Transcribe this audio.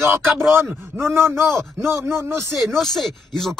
Oh, cabron! Non, non, non, non, non, no sé, no sé. Ils ont